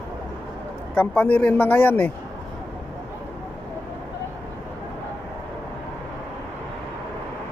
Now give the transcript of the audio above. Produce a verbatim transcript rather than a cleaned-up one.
Company rin mga yan eh.